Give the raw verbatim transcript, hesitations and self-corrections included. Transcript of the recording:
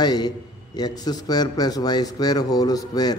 By x square plus y square whole square.